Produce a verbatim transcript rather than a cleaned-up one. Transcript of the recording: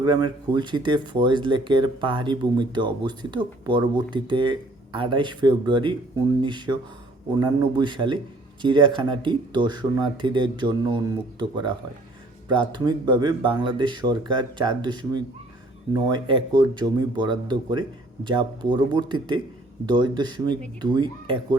চট্টগ্রামের খুলশীতে ফয়েজ লেকের পাহাড়ি ভূমিতে অবস্থিত। পরবর্তীতে আঠাইশ ফেব্রুয়ারি উনিশশো উনানব্বই সালে চিড়িয়াখানাটি দর্শনার্থীদের জন্য উন্মুক্ত করা হয়। প্রাথমিকভাবে বাংলাদেশ সরকার চার দশমিক নয় একর জমি বরাদ্দ করে, যা পরবর্তীতে দশ দশমিক দুই একর।